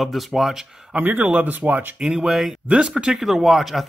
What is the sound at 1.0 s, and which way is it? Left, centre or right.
Speech, right.